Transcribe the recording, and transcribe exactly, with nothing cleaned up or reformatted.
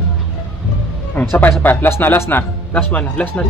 Hmm, isa pa, isa pa. Last na, last na. Last one na, last na.